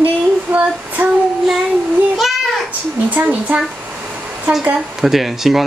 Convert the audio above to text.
你我从来也不弃。你唱，你唱，唱歌。快点，星光。